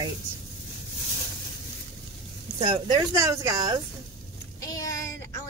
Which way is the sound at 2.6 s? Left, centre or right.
Centre.